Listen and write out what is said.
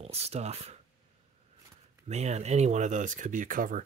Stuff. Man, any one of those could be a cover.